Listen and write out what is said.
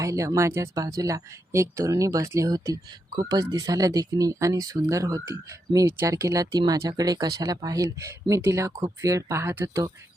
पाहिलं, माझ्याच बाजूला एक तरुणी बसली होती. खूपच दिसायला देखणी आणि सुंदर होती. मी विचार केला, ती माझ्याकडे कशाला पाहिल. मी तिला खूप वेळ पाहत होतो.